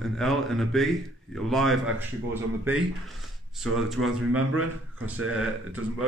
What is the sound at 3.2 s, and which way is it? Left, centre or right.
Speech, centre.